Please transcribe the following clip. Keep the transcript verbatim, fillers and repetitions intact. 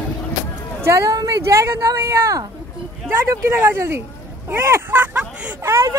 चलो मम्मी, जय गंगा मैया, जा डुबकी लगाओ जल्दी। ये ऐसा।